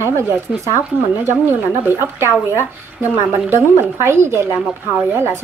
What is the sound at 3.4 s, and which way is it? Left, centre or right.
Speech, right.